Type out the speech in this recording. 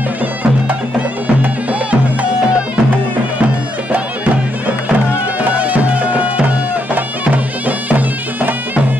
(no speech)